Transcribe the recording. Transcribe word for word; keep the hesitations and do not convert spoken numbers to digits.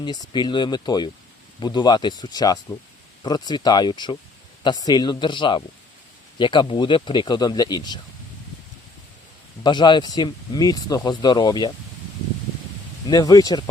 Спільною метою будувати сучасну, процвітаючу та сильну державу, яка буде прикладом для інших. Бажаю всім міцного здоров'я, невичерпаного.